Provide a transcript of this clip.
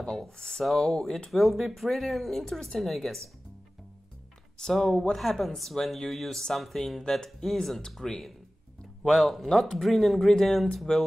So it will be pretty interesting, I guess. So what happens when you use something that isn't green? Well, not green ingredient will